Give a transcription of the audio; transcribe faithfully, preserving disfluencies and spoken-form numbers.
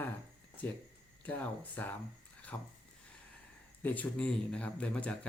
เจ็ด เก้า สามนะครับ เลขชุดนี้นะครับได้มาจาก